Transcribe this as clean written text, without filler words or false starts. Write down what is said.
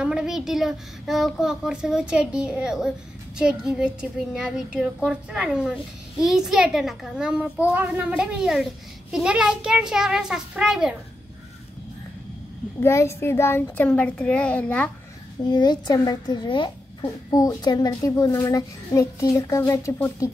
നമ്മുടെ വീട്ടിൽ കുറച്ച് ചെടി വെച്ച് പിന്നെ വീട്ടിൽ കുറച്ച് സാധനങ്ങൾ ഈസി ആയിട്ട് ഉണ്ടാക്കാം. നമ്മൾ പോവാം നമ്മുടെ വീഡിയോയിലോട്ട്. പിന്നെ ലൈക്ക് ചെയ്യണം, ഷെയർ ചെയ്യണം, സബ്സ്ക്രൈബ് ചെയ്യണം. ഗൈസ്, ഇതാണ് ചെമ്പരത്തിയുടെ ഇല. ഇത് ചെമ്പരത്തിയുടെ പൂ, ചെമ്പരത്തി പൂ നമ്മുടെ നെറ്റിയിലൊക്കെ വെച്ച് പൊട്ടി.